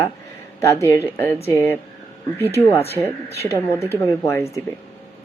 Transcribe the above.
তাদের যে ভিডিও আছে সেটার মধ্যে কিভাবে ভয়েস দিবে।